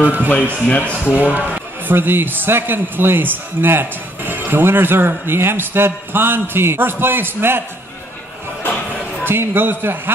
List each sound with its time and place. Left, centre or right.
0.0 s speech: right
0.7 s speech: left
1.1 s a man's voice: right
9.2 s a man's voice: right